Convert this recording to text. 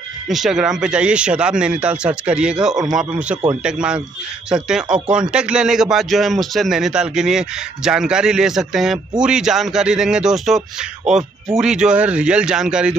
Instagram पे जाइए, Shadab Nainital search करिएगा और वहाँ पे मुझसे कांटेक्ट मांग सकते हैं और कांटेक्ट लेने के बाद जो है मुझसे नैनीताल के लिए जानकारी ले सकते हैं। पूरी जानकारी देंगे दोस्तों और पूरी जो है रियल जानकारी।